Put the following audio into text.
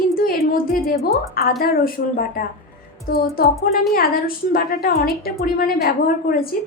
কিন্তু এর মধ্যে দেব আদা রসুন বাটা। তো তখন আমি আদা রসুন বাটাটা অনেকটা পরিমাণে ব্যবহার করেছি।